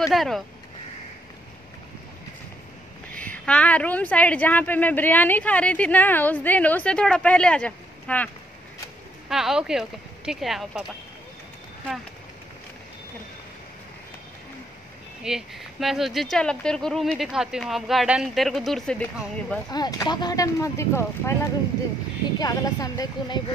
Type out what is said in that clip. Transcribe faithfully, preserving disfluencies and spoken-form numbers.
उधर हो। हाँ, रूम साइड जहाँ पे मैं बिरयानी खा रही थी ना उस दिन, उससे थोड़ा पहले आ जाओ। हाँ हाँ ओके ओके ठीक है, आओ पापा। हाँ ये मैं सोची चल अब तेरे को रूम ही दिखाती हूँ, अब गार्डन तेरे को दूर से दिखाऊंगी बस। गार्डन मत दिखाओ, पहला रूम दे, क्योंकि अगला संडे को नहीं।